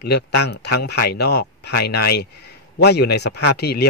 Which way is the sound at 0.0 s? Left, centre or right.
Left.